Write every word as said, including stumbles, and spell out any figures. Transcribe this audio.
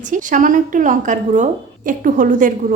সামান্য একটু লঙ্কার গুঁড়ো, একটু হলুদের গুঁড়ো।